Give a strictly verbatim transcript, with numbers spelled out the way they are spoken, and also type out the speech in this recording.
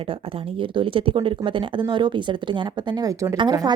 കേട്ടോ. അതാണ് ഈ ഒരു തൊലി ചെത്തിക്കൊണ്ടിരിക്കുമ്പോൾ തന്നെ അതൊന്ന് ഓരോ പീസ് എടുത്തിട്ട് ഞാൻ അപ്പം തന്നെ കഴിച്ചുകൊണ്ടിരിക്കുകയാണ്.